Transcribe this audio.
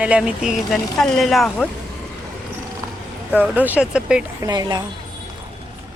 आम्ही तिघी जणी चाललेलो आहोत डोशाचं पीठ आणायला.